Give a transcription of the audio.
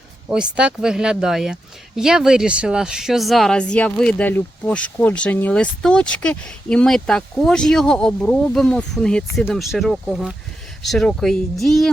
Ось так виглядає. Я вирішила, що зараз я видалю пошкоджені листочки, і ми також його обробимо фунгіцидом широкої дії.